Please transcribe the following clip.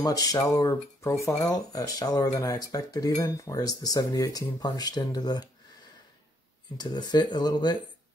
Much shallower profile, shallower than I expected even, whereas the 7018 punched into the fit a little bit.